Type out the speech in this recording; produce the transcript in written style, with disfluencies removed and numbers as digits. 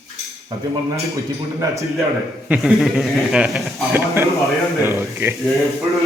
സത്യം പറഞ്ഞാൽ കൊച്ചിക്കൂട്ടിന്റെ അച്ഛനില്ല അവിടെ. അമ്മ എന്നോട് പറയുന്നുണ്ട് എപ്പോഴും.